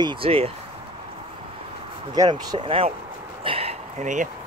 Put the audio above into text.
Weeds here. We get them sitting out in here.